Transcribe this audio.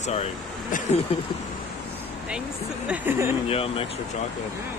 Sorry. Thanks. Yum, extra chocolate.